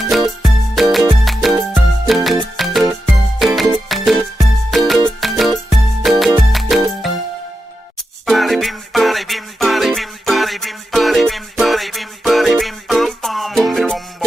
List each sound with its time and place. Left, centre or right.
0.0 s music: centre
8.3 s music: centre